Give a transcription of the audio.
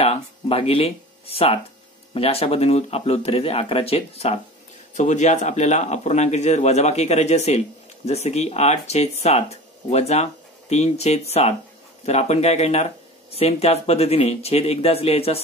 भागिले 7, म्हणजे अशा पद्धतीने आपलं उत्तर येते 11/7. सोबत ज्याच आपल्याला अपूर्णांकाची जर वजाबाकी करायची असेल, जसं की 8/7 वजा 3/7, तर आपण काय करणार, सेम त्याच पद्धतीने छेद एकदाच लिहायचा.